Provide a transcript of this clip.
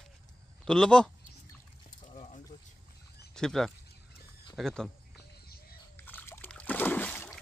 তুলবো ছিপ রাখ, একে তোল।